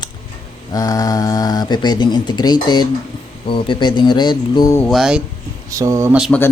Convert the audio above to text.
Pwedeng integrated o pwedeng red, blue, white. So mas maganda.